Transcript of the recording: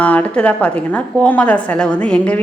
அடுத்ததாக பார்த்திங்கன்னா கோமாதா சிலை வந்து எங்கள்